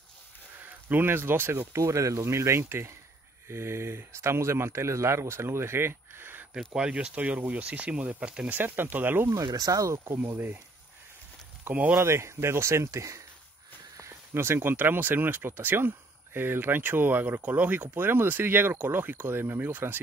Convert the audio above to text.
Lunes 12 de octubre del 2020, estamos de manteles largos en la UDG, del cual yo estoy orgullosísimo de pertenecer, tanto de alumno, egresado, como ahora de docente. Nos encontramos en una explotación, el rancho agroecológico, podríamos decir ya agroecológico, de mi amigo Francisco.